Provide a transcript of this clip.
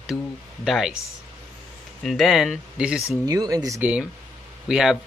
2 dice. And then, this is new in this game, we have